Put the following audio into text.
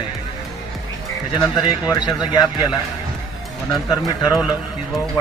त्याच्यानंतर एक वर्षाचा गॅप गेला व नंतर मी ठरवलं की बाबा.